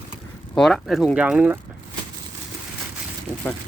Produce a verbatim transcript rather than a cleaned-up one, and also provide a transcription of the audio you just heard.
พอละได้ถุงยางนึงละ ไป